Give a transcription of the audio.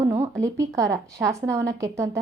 ಅವನು ಲಿಪಿಕಾರ, ಶಾಸನವನ್ನು ಕೆತ್ತುವಂತಹ.